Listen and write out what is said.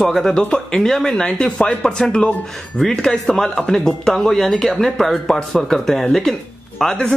स्वागत है दोस्तों। इंडिया में 95% लोग वीट का इस्तेमाल अपने गुप्तांगों यानी कि अपने प्राइवेट पार्ट्स पर करते हैं, लेकिन आधे से